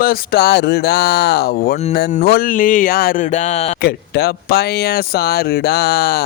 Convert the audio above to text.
ஸ்டாருடா, one and only யாருடா, கெட்ட பையன் சாருடா.